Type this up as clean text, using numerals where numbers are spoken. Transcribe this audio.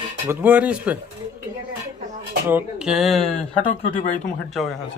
बदबू आ रही है इस पे। ओके हटो क्यूटी भाई, तुम हट जाओ यहाँ से।